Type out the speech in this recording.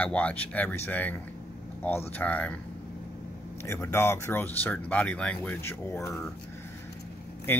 I watch everything all the time. If a dog throws a certain body language or